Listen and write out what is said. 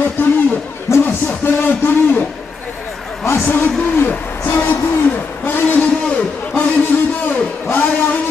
Tenir, il va certainement tenir. Ah, ça va être dur, ça va être dur. Arrivée des deux, arrivée des deux, allez, arrivée.